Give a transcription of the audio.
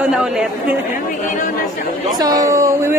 Na ulit. May ilaw na siya. So, we will